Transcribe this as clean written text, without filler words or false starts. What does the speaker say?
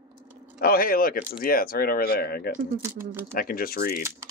Oh, hey, look, it's right over there. I can just read.